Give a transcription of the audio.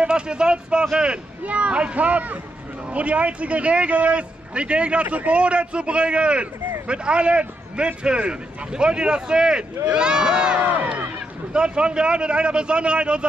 Was wir sonst machen. Ja. Ein Kampf, wo die einzige Regel ist, den Gegner zu Boden zu bringen. Mit allen Mitteln. Wollt ihr das sehen? Ja! Dann fangen wir an mit einer Besonderheit unserer